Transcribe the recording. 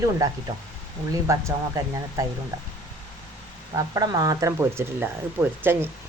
ഉണ്ടാക്കിട്ടോ. ഉള്ളിയും പച്ചമുളകൊക്കെ അരിഞ്ഞാൽ തൈരും ഉണ്ടാക്കി. പപ്പടം മാത്രം പൊരിച്ചിട്ടില്ല, അത് പൊരിച്ചഞ്ഞ്.